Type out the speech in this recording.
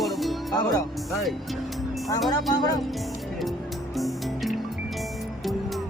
পা ঘোরাও, পা ঘোরাও, পা ঘোরাও।